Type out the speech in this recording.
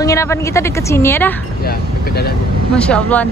Penginapan kita deket sini ya dah. Ya, deket dah. Masya Allah.